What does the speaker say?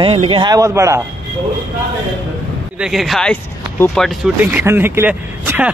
लेकिन है बहुत बड़ा। देखिए गाइस ऊपर शूटिंग करने के लिए।